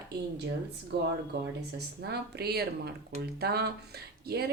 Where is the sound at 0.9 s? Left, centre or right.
Right.